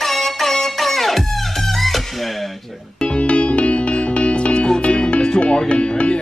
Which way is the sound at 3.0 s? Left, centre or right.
Left.